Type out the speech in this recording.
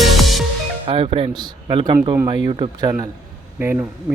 Hi friends, welcome to my YouTube channel. నేను మీ